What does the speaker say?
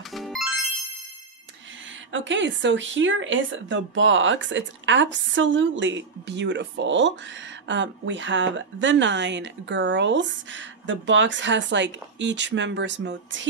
Okay, so here is the box. It's absolutely beautiful. We have the 9 girls. The box has like each member's motif.